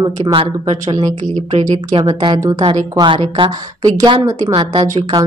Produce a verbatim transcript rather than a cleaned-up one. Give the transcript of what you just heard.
के मार्ग पर चलने के लिए प्रेरित किया। बताया दो तारीख को आर्यिका विज्ञानमती माता जी का।